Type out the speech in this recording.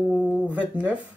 29.